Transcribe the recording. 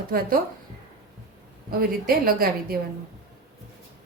અથવા તો આવી રીતે લગાવી દેવાનું.